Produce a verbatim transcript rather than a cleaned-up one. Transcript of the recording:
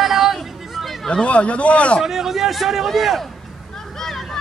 Y'a droit, y'a droit là. Charlie, reviens, Charlie, reviens.